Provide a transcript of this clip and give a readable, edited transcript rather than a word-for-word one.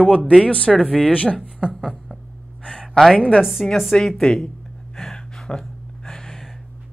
Eu odeio cerveja. Ainda assim aceitei.